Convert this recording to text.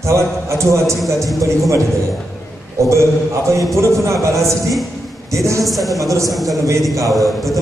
තවත් අටුවා ටීකා ටිප්පණි කුමටද? ඔබ අපේ පුන පුනා බලා සිටි 2008 මధుර සංකලන වේදිකාව.